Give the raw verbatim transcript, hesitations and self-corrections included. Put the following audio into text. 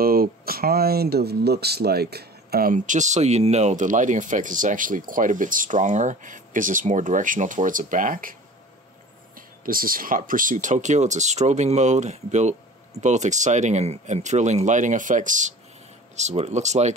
Kind of looks like. Um, just so you know, the lighting effect is actually quite a bit stronger because it's more directional towards the back. This is Hot Pursuit Tokyo. It's a strobing mode, built both exciting and, and thrilling lighting effects. This is what it looks like.